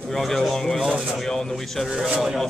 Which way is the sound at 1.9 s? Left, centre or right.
Centre.